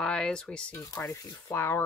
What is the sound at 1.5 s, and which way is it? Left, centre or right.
Speech, left.